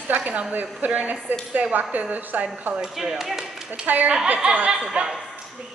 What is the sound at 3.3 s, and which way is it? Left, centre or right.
Speech, centre.